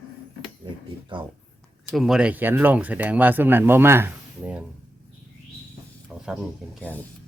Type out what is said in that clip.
เลขติดเก้า ซุ่มบ่ได้เขียนลงแสดงว่าซุ่มนั้นบ่มา แม่นเอาซ้ำนี่แขน